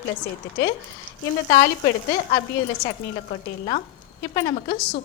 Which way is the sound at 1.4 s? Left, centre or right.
Left.